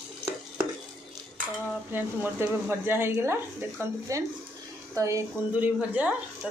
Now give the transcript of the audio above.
ତ ଫ୍ରେଣ୍ଡସ୍, ମୋର ତ ଏବେ ଭଜା ହେଇଗଲା। ଦେଖନ୍ତୁ ଫ୍ରେଣ୍ଡସ୍, ତ ଏ କୁନ୍ଦୁରି ଭଜା। ତ।